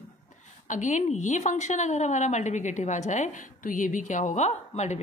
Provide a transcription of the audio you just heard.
Again ये function अगर हमारा मल्टीप्लिकेटिव आ जाए तो ये भी क्या होगा, मल्टीप्लिकेटिव।